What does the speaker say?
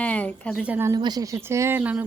হ্যাঁ, খাদিজা নানু বাসা এসেছে, নানু।